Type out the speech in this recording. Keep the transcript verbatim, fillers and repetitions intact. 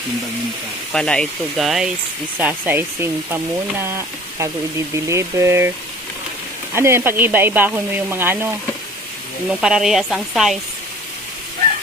Timbangin pa. Pala ito guys, isasaising pa muna bago i-deliver. Ano yan, pag iba-ibahon mo yung mga ano, yung pararehas ang size.